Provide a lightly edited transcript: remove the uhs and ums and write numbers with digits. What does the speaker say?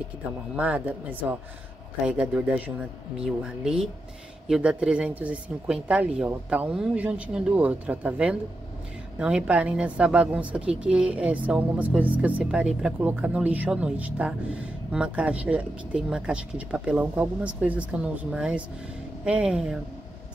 Que dar uma arrumada, mas ó, o carregador da Juna 1000 ali e o da 350 ali, ó. Tá um juntinho do outro, ó, tá vendo? Não reparem nessa bagunça aqui, que são algumas coisas que eu separei pra colocar no lixo à noite, tá? Uma caixa, que tem uma caixa aqui de papelão com algumas coisas que eu não uso mais.